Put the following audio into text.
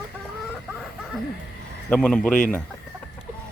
Damo ng burina.